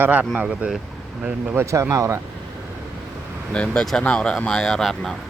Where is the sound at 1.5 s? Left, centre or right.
Right.